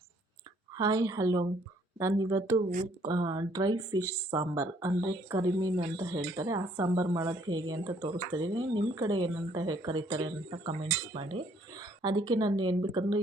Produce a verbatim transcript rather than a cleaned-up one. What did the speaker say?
Hi hello, ನಾನಿವತ್ತು dry fish sambar, ಅಂದರೆ ಕರಿಮೀನು ಅಂತ ಹೇಳ್ತಾರೆ, ಆ ಸಾಂಬಾರು ಮಾಡೋದು ಹೇಗೆ ಅಂತ ತೋರಿಸ್ತಾಯಿದ್ದೀನಿ. ನಿಮ್ಮ ಕಡೆ ಏನಂತ ಹೇಳಿ ಕರೀತಾರೆ ಅಂತ ಕಮೆಂಟ್ಸ್ ಮಾಡಿ. ಅದಕ್ಕೆ ನಾನು ಏನು ಬೇಕಂದರೆ.